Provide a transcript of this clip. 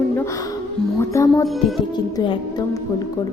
মতামত দিতে কিন্তু একদম ভুল করবে।